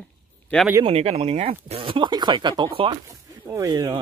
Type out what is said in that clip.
แกมายืนหม่องนี้กัน หม่องนี้งาม โอ้ย ข่อยกระตกคอ โอ้ยเนาะ